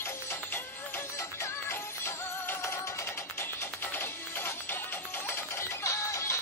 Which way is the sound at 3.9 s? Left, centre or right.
Left.